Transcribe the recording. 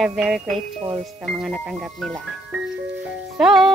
Very grateful sa mga natanggap nila. So,